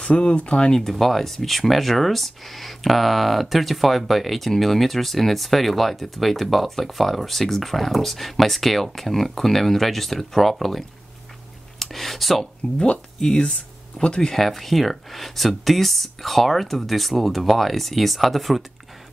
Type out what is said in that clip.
Little tiny device which measures 35 by 18 millimeters, and it's very light. It weighs about like 5 or 6 grams. My scale couldn't even register it properly. So what we have here? So this heart of this little device is Adafruit.